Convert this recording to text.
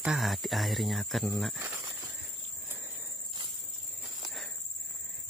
Tadi akhirnya kena.